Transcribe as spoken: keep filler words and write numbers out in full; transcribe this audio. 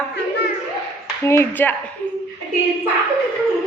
ನಿಜ.